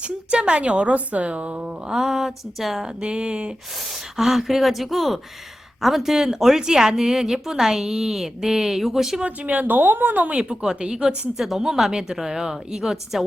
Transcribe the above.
진짜 많이 얼었어요. 아, 진짜, 네. 아, 그래가지고, 아무튼 얼지 않은 예쁜 아이, 네, 요거 심어주면 너무너무 예쁠 것 같아요. 이거 진짜 너무 마음에 들어요. 이거 진짜.